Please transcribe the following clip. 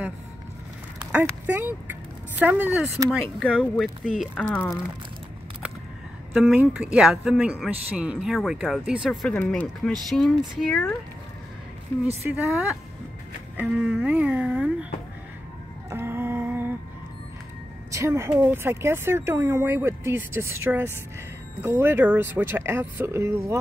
I think some of this might go with the Minc, yeah, the Minc machine. Here we go. These are for the Minc machines here. Can you see that? And then Tim Holtz, I guess they're doing away with these distressed glitters, which I absolutely love.